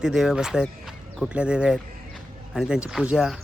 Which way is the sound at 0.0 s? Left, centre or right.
Centre.